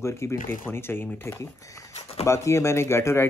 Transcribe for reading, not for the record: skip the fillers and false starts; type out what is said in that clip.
की भी इंटेक होनी चाहिए मीठे की। बाकी ये मैंने गैटोरेड।